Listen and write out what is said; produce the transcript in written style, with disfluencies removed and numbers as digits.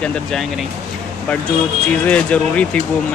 के अंदर जाएंगे नहीं, बट जो चीज़ें ज़रूरी थी वो।